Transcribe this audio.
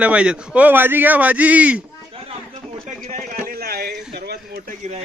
पाहिजेत. ओ, भाजी घ्या भाजी. मोठं गिराईक आलेलं आहे, सर्वात मोठं गिराईक.